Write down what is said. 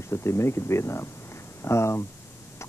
That they make in Vietnam.